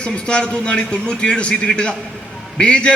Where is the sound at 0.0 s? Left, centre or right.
Left.